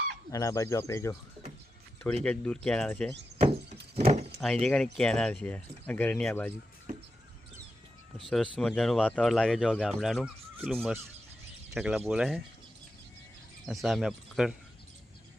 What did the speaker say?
અને આ બાજુ આપણે જો થોડીક જ દૂર કેનાલ છે. અહીં દેખાય ને કેનાલ છે આ ઘરની આ બાજુ. તો સરસ મજાનું વાતાવરણ લાગે છે આ ગામડાનું, કેટલું મસ્ત ચકલા બોલે છે. અને સામે આપણું ઘર.